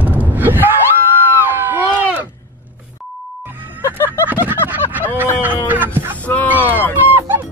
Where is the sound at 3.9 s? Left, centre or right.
Left.